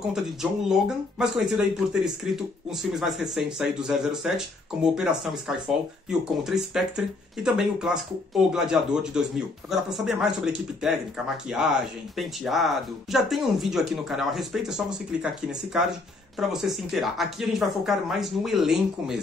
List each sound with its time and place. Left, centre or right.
0.1 s speech: centre